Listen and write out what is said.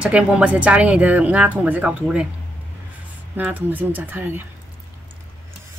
ꯆꯒꯦꯝ ꯄꯣꯝꯕꯁꯦ ꯆꯥꯔꯤꯉꯩꯗ ꯉꯥ ꯊꯣꯡꯕꯁꯦ ꯀꯥꯎꯊꯣꯛꯎꯔꯦ। ꯉꯥ ꯊꯣꯡꯕꯁꯦ ꯑꯃꯨꯛ ꯆꯥꯊꯔꯒꯦ।